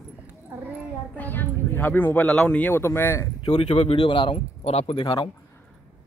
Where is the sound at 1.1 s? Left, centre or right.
Left.